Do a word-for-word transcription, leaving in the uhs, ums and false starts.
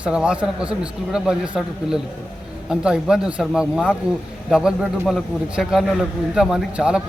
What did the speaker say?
Sir. ఆ వాసన కోసం స్కూల్ కూడా బంద్ చేస్తారు పిల్లలు. ఇప్పుడు అంత ఇబ్బంది ఉంది సార్ మాకు. మాకు డబల్ బెడ్రూమ్ వాళ్ళకు, రిక్షా కాలనీలకు, ఇంతమందికి చాలా.